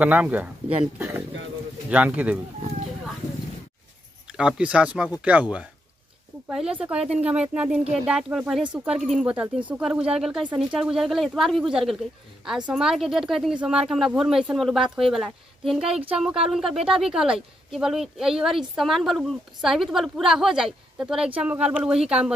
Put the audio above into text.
का नाम क्या है? जानकी। जानकी देवी। आपकी सास माँ को क्या हुआ है? वो पहले से कहथिन कि हम इतना दिन के डेट पर पहले शुक्र के दिन बोतलथिन, शुक्र गुजर गेलकै, शनिचर गुजर गेलै, एतवार भी गुजर गेलकै, आ सोमवार के डेट कहथिन कि सोमवार के हमरा भोर में ऐसा बोलू बात होए वाला है। तो हिनका इच्छा मुकाल उनका बेटा भी कहलै कि बोलू अगर सामान बोलू साबित बोलू पूरा हो जाए तो तोरा इच्छा मुकाल बोलू वही काम।